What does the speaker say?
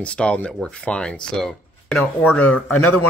Installed and it worked fine. So I'm gonna order another one.